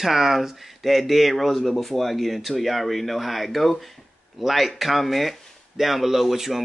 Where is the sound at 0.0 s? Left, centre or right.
Centre.